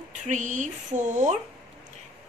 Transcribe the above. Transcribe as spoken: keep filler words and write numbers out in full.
three, four.